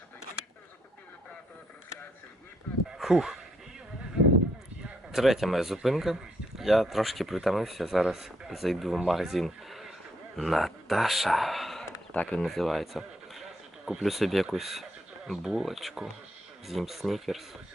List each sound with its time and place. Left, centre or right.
3.0 s speech: centre
5.1 s speech: centre
12.1 s speech: left
12.4 s speech: centre